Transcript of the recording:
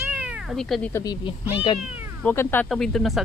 Halika dito, baby. My God. Huwag kang tatawid doon na sa